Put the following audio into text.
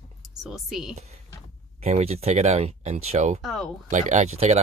So we'll see. Can we just take it out and show? Oh. Like, actually take it out.